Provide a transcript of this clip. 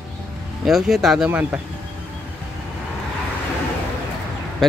เดี๋ยวช่วยตาเติมมันไป